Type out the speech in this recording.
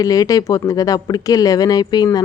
Late అయిపోతుంది కదా, అప్పటికే 11 అయిపోయింది.